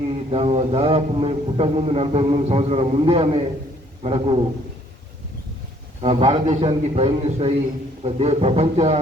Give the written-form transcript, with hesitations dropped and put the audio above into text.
దాదాపు మేము పుట్టక ముందు 43 సంవత్సరాల ముందే ఆమె మనకు భారతదేశానికి ప్రైమ్ మినిస్టర్ అయ్యి ప్రపంచ.